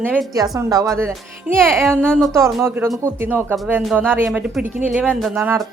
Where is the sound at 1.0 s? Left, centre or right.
Right.